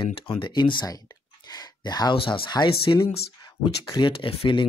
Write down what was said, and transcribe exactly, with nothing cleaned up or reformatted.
On the inside. The house has high ceilings which create a feeling.